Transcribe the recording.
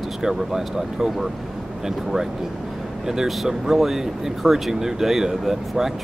Discovered last October and corrected. And there's some really encouraging new data that